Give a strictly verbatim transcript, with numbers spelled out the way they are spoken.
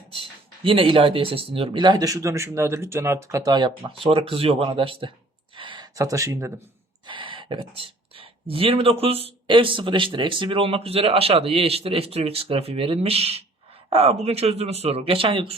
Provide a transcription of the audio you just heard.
Yine İlayda'ya sesleniyorum. İlayda, şu dönüşümlerde lütfen artık hata yapma. Sonra kızıyor bana derste. Sataşayım dedim. Evet. yirmi dokuz f sıfır eşittir eksi bir olmak üzere aşağıda y eşittir f türev x grafiği verilmiş. Ha, bugün çözdüğümüz soru. Geçen yılki.